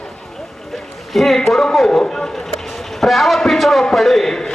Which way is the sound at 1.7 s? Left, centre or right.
Centre.